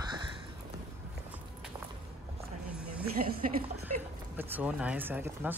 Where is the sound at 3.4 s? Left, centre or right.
Right.